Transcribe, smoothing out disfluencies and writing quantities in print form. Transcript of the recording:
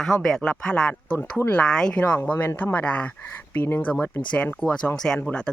เฮาแบกรับภาระต้นทุนหลายพี่น้อง บ่แม่นธรรมดา ปีหนึ่งก็หมดเป็นแสนกว่า 200,000 พู้นล่ะ